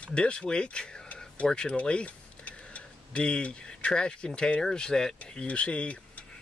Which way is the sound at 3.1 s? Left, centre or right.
Left.